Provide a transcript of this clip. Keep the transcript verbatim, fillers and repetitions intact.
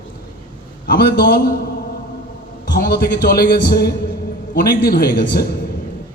আমাদের দল ক্ষমতা থেকে চলে গেছে, অনেক দিন হয়ে গেছে।